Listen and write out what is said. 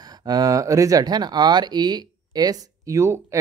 Result है ना, RESULT।